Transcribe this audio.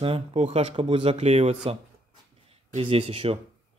ПВХшка будет заклеиваться. И здесь еще.